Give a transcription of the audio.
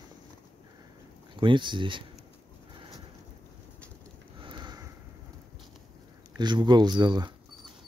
Куница здесь. Лишь бы голос дала.